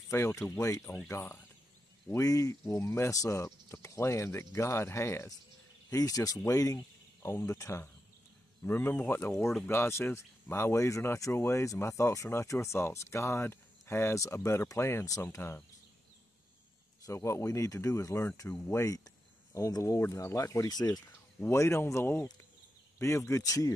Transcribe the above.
Fail to wait on God. We will mess up the plan that God has. He's just waiting on the time. Remember what the Word of God says? My ways are not your ways, and my thoughts are not your thoughts. God has a better plan sometimes. So what we need to do is learn to wait on the Lord. And I like what he says, wait on the Lord. Be of good cheer.